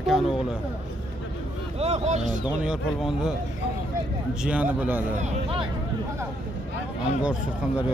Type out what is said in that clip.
Akani o'g'li. Doniyor polvonni jiyani bo'ladi. Angor, Surxondaryo.